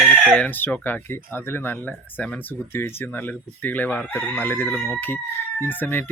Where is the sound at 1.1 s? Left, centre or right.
Left.